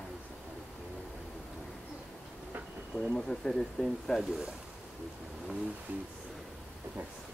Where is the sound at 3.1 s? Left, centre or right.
Centre.